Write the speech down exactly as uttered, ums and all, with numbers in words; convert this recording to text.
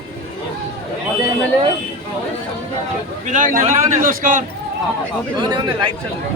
আমাদের এমএলএ বিধায়ক নেতামুদ্দিন লস্কর।